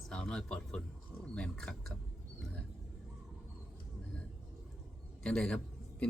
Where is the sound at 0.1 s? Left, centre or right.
Centre.